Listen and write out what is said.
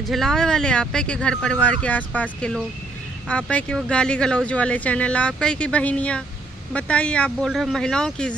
झिलावे वाले आपे के घर परिवार के आसपास के लोग, आपे के वो गाली गलौज वाले चैनल, आपे की बहनियाँ। बताइए, आप बोल रहे हो महिलाओं की।